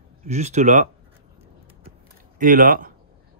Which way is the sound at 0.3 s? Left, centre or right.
Right.